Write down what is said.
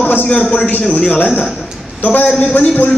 पछि गएर पोलिटिसियन हुने होला नि त। तपाईँहरूले पनि।